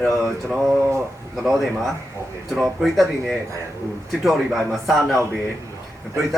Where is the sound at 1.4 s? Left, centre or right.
Centre.